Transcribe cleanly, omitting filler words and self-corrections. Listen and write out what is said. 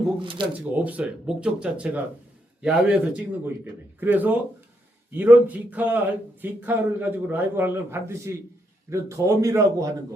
공기장치가 없어요. 목적 자체가 야외에서 찍는 거기 때문에. 그래서 이런 디카를 가지고 라이브 하려면 반드시 이런 더미라고 하는 거.